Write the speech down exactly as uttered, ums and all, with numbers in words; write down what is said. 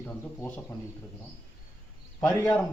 வந்து பூசை பண்ணிகிட்டு இருக்கிறோம். பரிகாரம்.